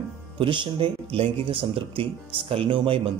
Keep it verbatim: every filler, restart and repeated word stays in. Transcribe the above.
പുരുഷന്റെ ലൈംഗിക സംതൃപ്തി സ്ഖലനവുമായി ബന്ധ.